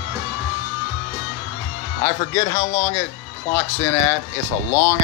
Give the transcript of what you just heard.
I forget how long it clocks in at. It's a long